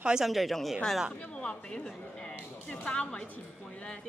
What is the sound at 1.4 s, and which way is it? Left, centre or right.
Speech, centre.